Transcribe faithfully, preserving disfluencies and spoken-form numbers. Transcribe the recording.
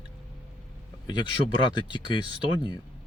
Якщо брати тільки Естонію,